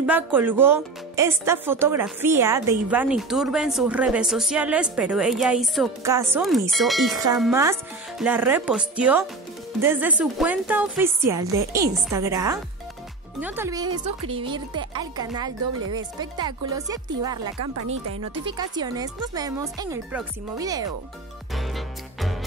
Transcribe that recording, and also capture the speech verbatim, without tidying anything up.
Colgó esta fotografía de Ivana Yturbe en sus redes sociales, pero ella hizo caso omiso y jamás la reposteó desde su cuenta oficial de Instagram. No te olvides de suscribirte al canal W Espectáculos y activar la campanita de notificaciones. Nos vemos en el próximo video.